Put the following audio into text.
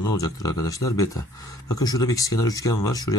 Ne olacaktır arkadaşlar? Beta. Bakın şurada bir ikizkenar üçgen var. Şuraya